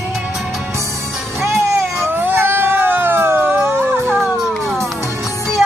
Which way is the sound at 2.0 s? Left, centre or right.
Right.